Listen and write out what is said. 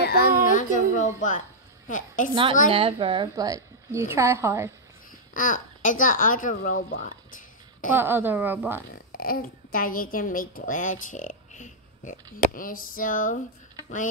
Another robot. It's Not like, never, but you try hard. It's another robot. What other robot? That you can make wheelchair. And so when